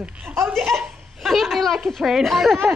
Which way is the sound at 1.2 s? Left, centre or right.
Centre.